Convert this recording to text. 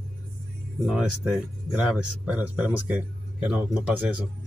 no graves, pero esperemos que no pase eso.